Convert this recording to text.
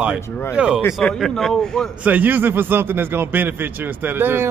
Future, right? Yo, so you know what? So use it for something that's going to benefit you instead of just